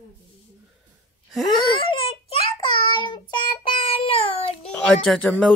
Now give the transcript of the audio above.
अच्छा अच्छा, मैं।